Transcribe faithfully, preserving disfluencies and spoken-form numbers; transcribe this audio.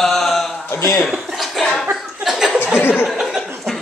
Again.